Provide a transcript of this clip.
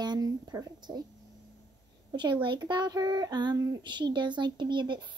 Again, perfectly. Which I like about her, she does like to be a bit